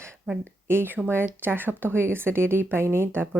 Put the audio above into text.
But এই সময় 4 সপ্তাহ হয়ে গেছে, টেরই পাইনি। তারপর।